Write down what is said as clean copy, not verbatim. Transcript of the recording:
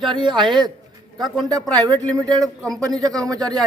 आहेत का कोणत्या प्रायव्हेट लिमिटेड कंपनीचे कर्मचारी आहेत?